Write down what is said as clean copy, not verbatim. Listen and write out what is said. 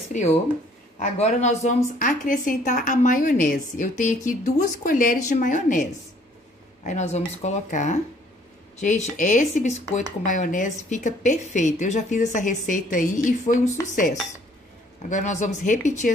Esfriou. Agora nós vamos acrescentar a maionese. Eu tenho aqui 2 colheres de maionese. Aí nós vamos colocar. Gente, esse biscoito com maionese fica perfeito. Eu já fiz essa receita aí e foi um sucesso. Agora nós vamos repetir.